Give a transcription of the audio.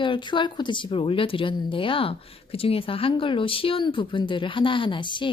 QR코드 집을 올려드렸는데요. 그 중에서 한글로 쉬운 부분들을 하나하나씩